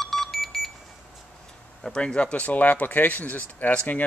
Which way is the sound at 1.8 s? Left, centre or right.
Centre.